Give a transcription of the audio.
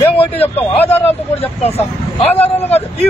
మేము ఒకటి చెప్తాం, ఆధారాలతో కూడా చెప్తాం సార్. ఆధారాలు కాదు.